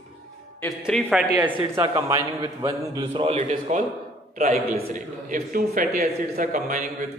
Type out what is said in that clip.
If three fatty acids are combining with one glycerol, it is called triglyceride. If two fatty acids are combining with